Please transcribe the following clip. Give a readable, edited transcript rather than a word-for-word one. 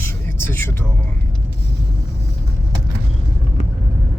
І це чудово.